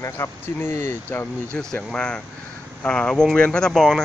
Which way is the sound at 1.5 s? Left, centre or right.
Centre.